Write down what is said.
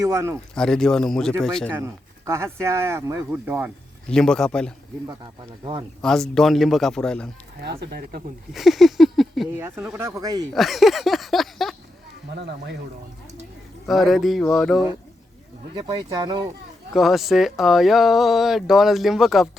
दीवानो. अरे दिवानो, मुझे पहचानो. कहाँ से आया? मैं हूँ डॉन. लिंब कापायला. लिंब कापायला डॉन. आज डॉन लिंब कापू राहिला. असं डायरेक्ट टाकून दे. ए, असं नको टाकू काही. म्हणा ना, माही हो डॉन. अरे दिवानो, मुझे पहचानो. कहाँ से आया? डॉन आज लिंब कापतो.